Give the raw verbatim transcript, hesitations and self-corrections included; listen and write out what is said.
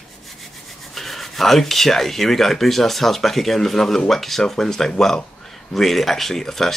Okay, here we go. Booze House Tales back again with another little Whack Yourself Wednesday. Well, really, actually, a first.